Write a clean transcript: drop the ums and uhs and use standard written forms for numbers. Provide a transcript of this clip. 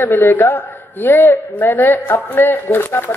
मिलेगा। ये मैंने अपने घोषणा पत्र।